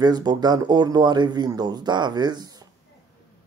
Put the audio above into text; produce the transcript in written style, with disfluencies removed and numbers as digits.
Vezi, Bogdan, ori nu are Windows. Da, vezi?